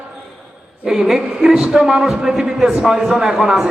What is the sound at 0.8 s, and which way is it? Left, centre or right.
A man's voice, centre.